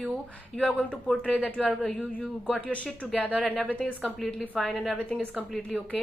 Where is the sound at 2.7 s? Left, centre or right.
Left.